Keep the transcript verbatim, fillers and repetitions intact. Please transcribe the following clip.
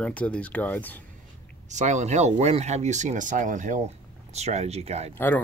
Into these guides. Silent Hill. When have you seen a Silent Hill strategy guide? I don't.